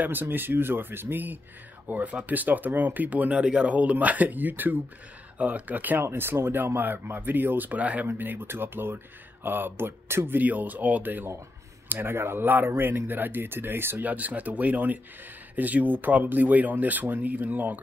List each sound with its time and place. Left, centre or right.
0.0 s speech: right
14.0 s speech: right